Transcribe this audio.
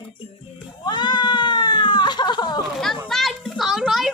ว้าว น้ำตาล200